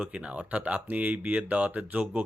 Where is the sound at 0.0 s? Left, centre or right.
Right.